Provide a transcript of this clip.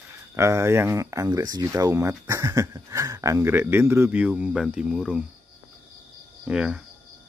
Yang anggrek sejuta umat, anggrek Dendrobium Bantimurung. Ya.